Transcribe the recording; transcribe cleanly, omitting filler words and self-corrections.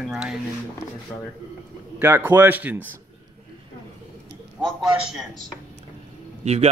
And Ryan and his brother. Got questions. What questions? You've got.